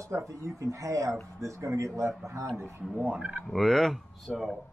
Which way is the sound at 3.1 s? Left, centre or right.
Right.